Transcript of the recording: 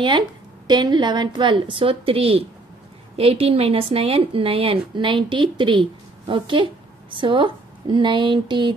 10, 11, 12. So 3. 18 minus 9, 9, 93. Okay, so 90.